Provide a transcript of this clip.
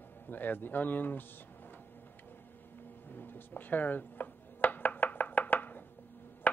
I'm going to add the onions. Take some carrot.